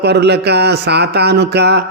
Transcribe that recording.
పరులక, సాతానుక?